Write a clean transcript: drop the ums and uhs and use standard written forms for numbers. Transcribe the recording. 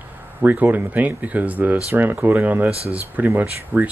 Recoating the paint because the ceramic coating on this has pretty much reached